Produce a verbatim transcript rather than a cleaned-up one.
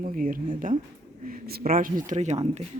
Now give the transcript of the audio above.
Неймовірне, да? Справжні троянди.